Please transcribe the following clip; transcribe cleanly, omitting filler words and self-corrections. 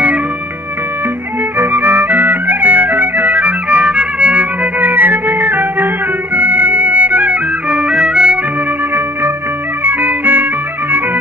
(no speech)